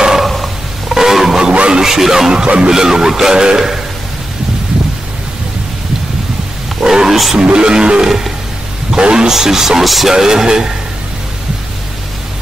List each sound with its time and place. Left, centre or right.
0.2 s purr: centre
0.8 s wild animals: centre
1.5 s music: right
1.8 s a man's voice: centre
2.4 s speech: right
2.7 s a man's voice: centre
6.8 s a sound: centre
7.4 s speech: right
9.3 s a man's voice: centre